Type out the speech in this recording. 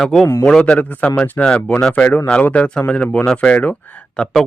నాకు మూడవ తరగతికి సంబంధించిన బోనాఫైడ్, నాలుగో తరగతికి సంబంధించిన బోనాఫైడ్ తప్పకుండా.